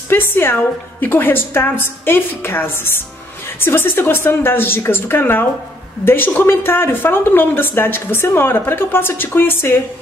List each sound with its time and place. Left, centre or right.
0.1 s a woman's voice: left